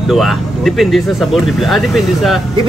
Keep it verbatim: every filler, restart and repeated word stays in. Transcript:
Dua. Depende sa sabor, di ba? Ah, depende sa...